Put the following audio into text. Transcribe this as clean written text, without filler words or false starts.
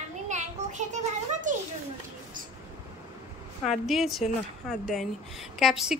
আমি ম্যাঙ্গো খেতে ভালোবাসি, এই জন্য দিয়েছি। আর দিয়েছে না, আর দেয়নি। ক্যাপসিকাম।